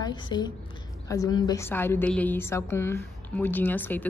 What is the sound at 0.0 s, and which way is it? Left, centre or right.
A woman's voice, centre.